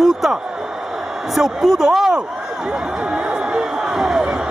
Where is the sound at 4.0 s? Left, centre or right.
Centre.